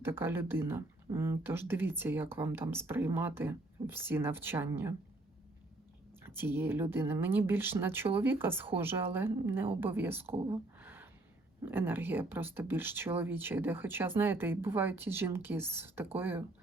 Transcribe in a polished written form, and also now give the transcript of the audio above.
Така людина. Тож дивіться, як вам там сприймати всі навчання тієї людини. Мені більш на чоловіка схоже, але не обов'язково. Енергія просто більш чоловіча йде. Хоча, знаєте, і бувають і жінки з такою.